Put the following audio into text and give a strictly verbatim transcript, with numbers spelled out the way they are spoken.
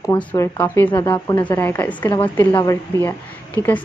Sequence work काफ़ी ज़्यादा आपको नज़र आएगा। इसके अलावा तिल्ला वर्क भी है, ठीक है।